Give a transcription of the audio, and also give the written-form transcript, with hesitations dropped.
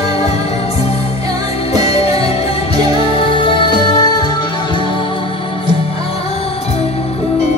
Dan menata jalan akan ku.